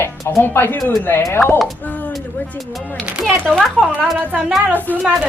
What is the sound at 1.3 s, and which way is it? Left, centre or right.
Speech, left.